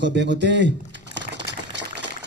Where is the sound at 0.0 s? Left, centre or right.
Right.